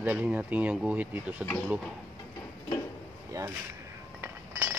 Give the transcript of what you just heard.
Dalhin natin yung guhit dito sa dulo. Yan.